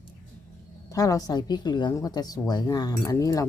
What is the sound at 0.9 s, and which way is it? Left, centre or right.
A woman's voice, centre.